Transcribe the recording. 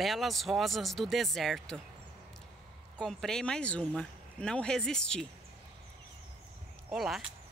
Belas rosas do deserto. Comprei mais uma, não resisti. Olá.